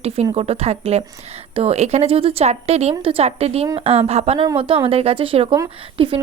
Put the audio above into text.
Tiffin কৌটো থাকলে। তো এখানে যেহেতু 4টে ডিম, তো 4টে ডিম ভাপানোর মতো আমাদের কাছে সেরকম টিফিন।